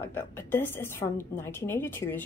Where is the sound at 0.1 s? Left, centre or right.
Centre.